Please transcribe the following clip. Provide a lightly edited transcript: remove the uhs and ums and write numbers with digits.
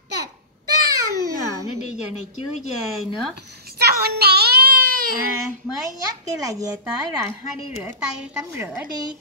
Rồi nó đi giờ này chưa về nữa. Xong rồi nè. À, mới nhắc cái là về tới rồi. Thôi đi rửa tay tắm rửa đi.